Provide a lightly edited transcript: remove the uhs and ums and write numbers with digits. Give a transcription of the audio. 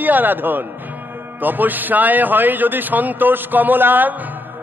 আরাধন। তপস্যায় হয় যদি সন্তোষ কমলার।